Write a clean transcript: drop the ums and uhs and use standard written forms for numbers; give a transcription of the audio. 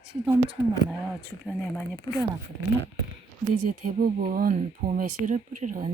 씨도 엄청 많아요. 주변에 많이 뿌려놨거든요. 근데 이제 대부분 봄에 씨를 뿌리러.